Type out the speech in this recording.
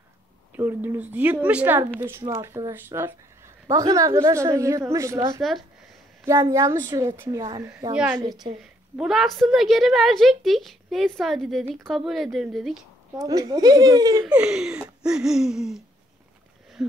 Gördünüz. Yırtmışlar bir de şunu arkadaşlar. Bakın arkadaşlar, evet yırtmışlar. Arkadaşlar. Yani yanlış üretim yani. Yanlış üretim. Bunu aslında geri verecektik. Neyse hadi dedik. Kabul edelim dedik. Vallahi.